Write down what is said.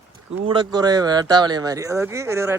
കൂടെ കുറെ വേട്ടാവളിയന്മാര്. അതൊക്കെ ഒരു.